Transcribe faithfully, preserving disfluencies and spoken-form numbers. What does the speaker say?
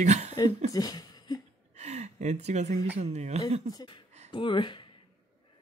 엣지. 엣지가 생기셨네요. 엣지. 뿔.